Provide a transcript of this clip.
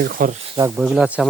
খড় রাখবো। এগুলো হচ্ছে।